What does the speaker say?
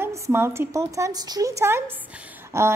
Multiple times, three times.